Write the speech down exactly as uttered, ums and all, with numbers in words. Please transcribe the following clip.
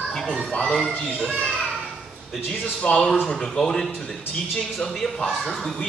People who followed Jesus. The Jesus followers were devoted to the teachings of the apostles. We, we